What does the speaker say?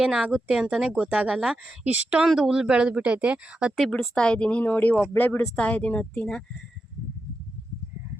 ಏನಾಗುತ್ತೆ ಅಂತಲೇ ಗೊತ್ತಾಗಲ್ಲ. ಇಷ್ಟೊಂದು ಹುಲ್ಲು ಬೆಳೆದ್ಬಿಟ್ಟೈತೆ. ಹತ್ತಿ ಬಿಡಿಸ್ತಾ ಇದ್ದೀನಿ ನೋಡಿ, ಒಬ್ಬಳೇ ಬಿಡಿಸ್ತಾ ಇದ್ದೀನಿ ಹತ್ತಿನ.